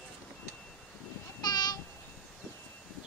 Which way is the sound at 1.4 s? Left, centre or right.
Left.